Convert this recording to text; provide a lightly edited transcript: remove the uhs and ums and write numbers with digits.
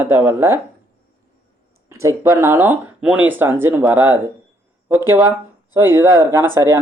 தேவையில்ல. செக் பண்ணாலும் 3:5ன்னு வராது. ஓகேவா? ஸோ இதுதான் இதற்கான சரியான.